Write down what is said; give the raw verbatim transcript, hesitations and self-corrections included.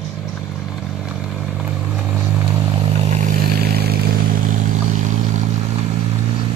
(no speech)